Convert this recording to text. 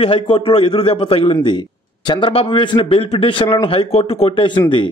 హైకోర్టులో ఎదురుదెబ్బ తగిలింది. చంద్రబాబు వేసిన బెయిల్ పిటిషన్లను హైకోర్టు కొట్టేసింది.